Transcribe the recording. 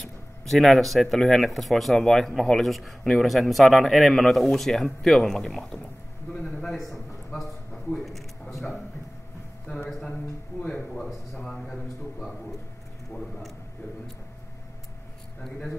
Sinänsä se, että lyhennettäisiin, voisi olla mahdollisuus, on juuri se, että me saadaan enemmän noita uusia ihan työvoimakin mahtumaan. Tulin tänne välissä, mutta vastustan kuitenkin, koska se on oikeastaan niin kulujen puolesta se vaan käytännössä tuplaa kulut, jos me puolitetaan työtunnista. Ainakin.